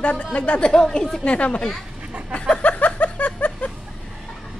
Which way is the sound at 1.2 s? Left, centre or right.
Left.